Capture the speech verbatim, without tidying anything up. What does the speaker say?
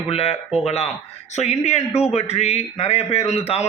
போகலாம். So Indian two பற்றி நிறைய பேர் வந்து தாம.